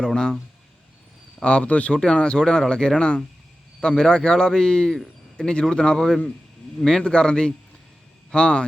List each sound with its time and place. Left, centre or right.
0.0 s a man's voice: centre
1.4 s a man's voice: left
2.1 s a man's voice: left
7.0 s a man's voice: left